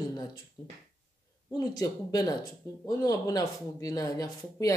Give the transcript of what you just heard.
Na Chukwu, unu chekwube na Chukwu. Onye ọbụla fụ gị n'anya, fụkwa ya.